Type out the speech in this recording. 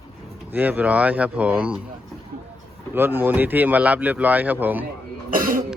เรียบร้อยครับผม รถมูลนิธิมารับเรียบร้อยครับผม